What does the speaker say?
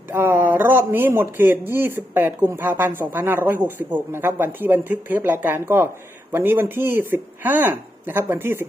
รอบนี้หมดเขต 28 กุมภาพันธ์ 2566 นะครับ วันที่บันทึกเทปรายการก็วันนี้วันที่ 15 นะครับ วันที่